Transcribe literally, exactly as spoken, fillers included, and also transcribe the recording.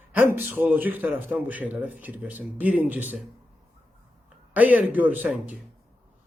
Həm psixolojik tərəfdən bu şeylərə fikir versin. Birincisi, əgər görsən ki,